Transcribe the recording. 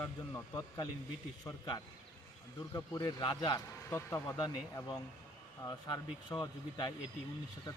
জন্য তৎকালীন ব্রিটিশ সরকার দুর্গাপুরের রাজার তত্ত্বাবধানে এবং সার্বিক সহযোগিতায় এটি 1943।